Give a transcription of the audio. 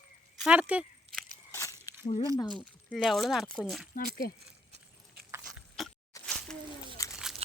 നടക്ക്. മുള്ളുണ്ടാവും. ഇല്ല, അവള് നടക്കുഞ്ഞ്. നടക്കേ.